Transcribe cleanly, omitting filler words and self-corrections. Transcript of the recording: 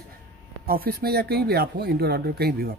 Office में या कहीं भी आप हो, इंडोर आउटडोर कहीं भी हो।